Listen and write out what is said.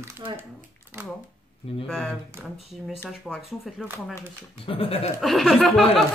Ouais. Ah bon. Bah, un petit message pour Action, faites-le au fromage aussi. Juste pour elle, hein.